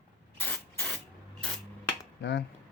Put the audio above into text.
Yan.